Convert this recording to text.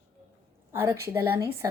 आरक्षी दलाने.